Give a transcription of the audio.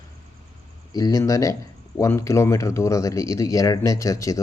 ಇಲ್ಲಿಂದನೇ 1 ಕಿಲೋಮೀಟರ್ ದೂರದಲ್ಲಿ ಇದು ಎರಡನೇ ಚರ್ಚ್ ಇದು.